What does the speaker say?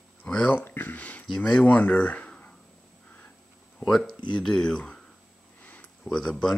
Well, you may wonder what you do with a bunch.